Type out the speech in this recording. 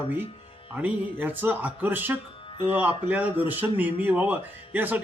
आणि याचं आकर्षक आपल्याला दर्शन नेहमी व्हावं यासाठी.